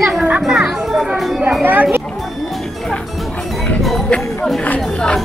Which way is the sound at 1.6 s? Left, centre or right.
Right.